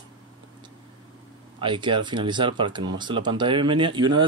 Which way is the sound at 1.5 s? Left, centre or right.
Centre.